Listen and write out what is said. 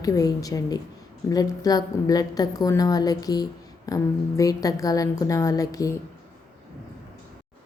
వేయించండి. బ్లడ్ తక్కువ ఉన్న వాళ్ళకి, వెయిట్ తగ్గాలనుకున్న వాళ్ళకి.